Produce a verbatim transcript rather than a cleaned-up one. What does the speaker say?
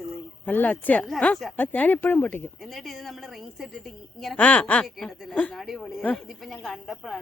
നല്ല അച്ഛ. ആ, അത് ഞാൻ എപ്പോഴും പൊട്ടിക്കും. എന്നിട്ട് ഇത് നമ്മൾ റിങ്സ് ഇട്ടിട്ട് ഇങ്ങനെ തൂക്കിയൊക്കെ ഇടത്തില്ലായിരുന്നു. അടിപൊളിയാ. ഇതിപ്പോ ഞാൻ കണ്ടപ്പോഴാണ്.